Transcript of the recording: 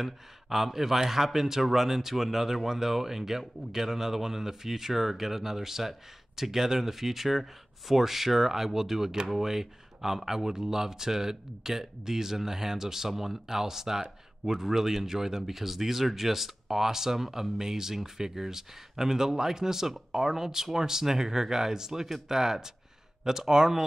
If I happen to run into another one though and get another one in the future or get another set together in the future, for sure I will do a giveaway. I would love to get these in the hands of someone else that would really enjoy them, because these are just awesome, amazing figures. I mean, the likeness of Arnold Schwarzenegger, guys, look at that. That's Arnold.